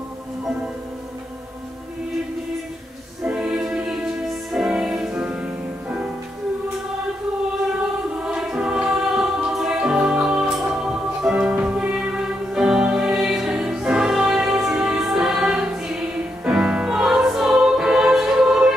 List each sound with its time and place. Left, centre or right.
3.3 s music: centre
8.2 s music: centre